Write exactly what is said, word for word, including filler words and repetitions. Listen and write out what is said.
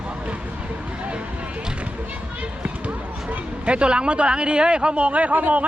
เฮ้ยตัวหลังมึงตัวหลังให้ดีเฮ้ยเข้ามงเฮ้ยเข้ามง.